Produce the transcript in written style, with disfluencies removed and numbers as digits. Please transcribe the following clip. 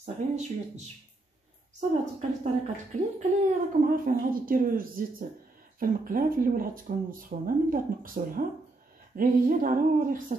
خصها غير شوية تنشف. صافي تبقى لي طريقه القلي. القلي راكم عارفين، غادي ديروا الزيت في المقله، في الأول غتكون سخونة، من بعد نقصوا لها، غير هي ضروري خصها.